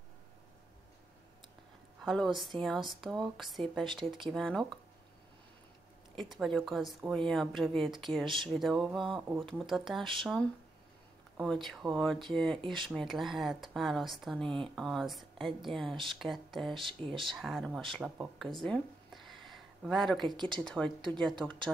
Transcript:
Halló, sziasztok! Szép estét kívánok! Itt vagyok az újabb rövid kis videóval, útmutatással, úgyhogy ismét lehet választani az 1-es, 2-es és 3-as lapok közül. Várok egy kicsit, hogy tudjatok.